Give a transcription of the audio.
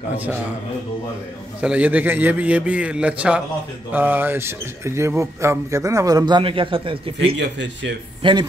अच्छा चलो, ये देखें, ये भी लच्छा, ये वो हम कहते हैं ना, वो रमज़ान में क्या खाते हैं इसके? फेनी।